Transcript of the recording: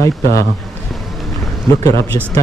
Look it up, just type.